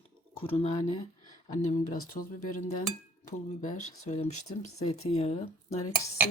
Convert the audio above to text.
Kuru nane, annemin biraz toz biberinden, pul biber söylemiştim. Zeytinyağı, nar ekşisi.